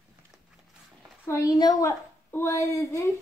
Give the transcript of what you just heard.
So you know what is in.